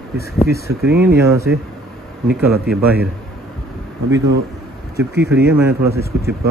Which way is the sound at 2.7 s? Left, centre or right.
Centre.